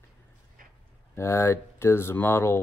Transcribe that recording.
Does the model